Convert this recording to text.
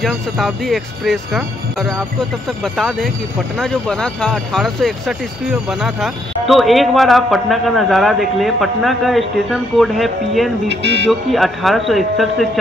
Janshatabdi express का। और आपको तब तक बता दें कि पटना जो बना था 1861 ईस्वी में बना था। तो एक बार आप पटना का नज़ारा देख ले। पटना का स्टेशन कोड है PNBC, जो कि 1861 से।